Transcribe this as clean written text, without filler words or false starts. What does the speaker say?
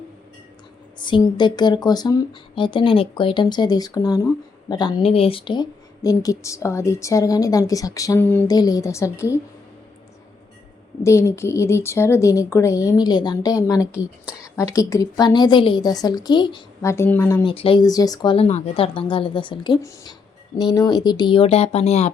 Sync దగ్గర కోసం అయితే నేను ఎక్కువ ఐటమ్సే తీసుకున్నాను, బట్ అన్నీ వేస్టే. దీనికి అది ఇచ్చారు కానీ దానికి సక్షన్దే లేదు అసలుకి. దీనికి ఇది ఇచ్చారు, దీనికి కూడా ఏమీ లేదు. అంటే మనకి వాటికి గ్రిప్ అనేదే లేదు అసలుకి. వాటిని మనం ఎట్లా యూజ్ చేసుకోవాలో నాకైతే అర్థం కాలేదు అసలుకి. నేను ఇది డియోడాప్ అనే యాప్.